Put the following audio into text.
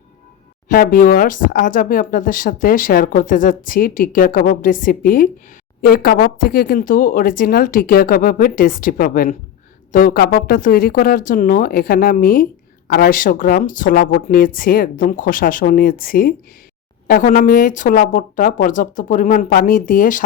হ্যাঁ ভিউয়ার্স, আজ আমি আপনাদের সাথে শেয়ার করতে যাচ্ছি টিকিয়া কাবাব রেসিপি। এই কাবাব থেকে কিন্তু অরিজিনাল টিকিয়া কাবাবের টেস্টি পাবেন। তো কাবাবটা তৈরি করার জন্য এখানে আমি 250 গ্রাম ছোলা বোট নিয়েছি, একদম খোসাসহ নিয়েছি। এখন আমি এই ছোলা বোটটা পর্যাপ্ত পরিমাণ পানি দিয়ে